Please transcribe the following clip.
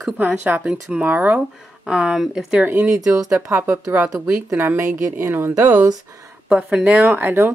Coupon shopping tomorrow. If there are any deals that pop up throughout the week, then I may get in on those. But for now, I don't